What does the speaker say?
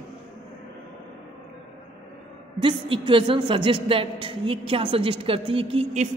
This equation suggest that, ये क्या suggest करती है कि इफ़